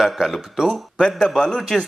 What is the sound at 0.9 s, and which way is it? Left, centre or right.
Speech, left.